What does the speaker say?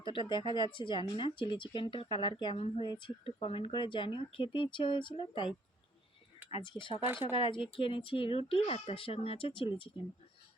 কতটা দেখা যাচ্ছে জানি না। চিলি চিকেনটার কালার কেমন হয়েছে একটু কমেন্ট করে জানিও। খেতে ইচ্ছে হয়েছিল তাই আজকে সকাল সকাল আজকে খেয়ে নিয়েছি রুটি আর তার সঙ্গে আছে চিলি চিকেন।